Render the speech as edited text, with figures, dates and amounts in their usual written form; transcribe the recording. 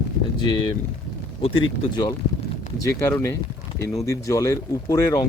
যে অতিরিক্ত জল, যে কারণে এই নদীর জলের উপরের অংশ।